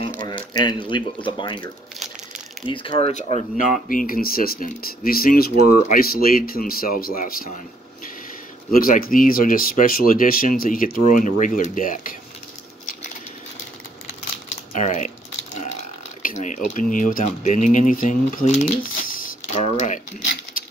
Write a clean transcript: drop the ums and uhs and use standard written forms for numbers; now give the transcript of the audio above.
And leave it with a binder. These cards are not being consistent. These things were isolated to themselves last time. It looks like these are just special editions that you could throw in the regular deck. Alright. Can I open you without bending anything, please? Alright.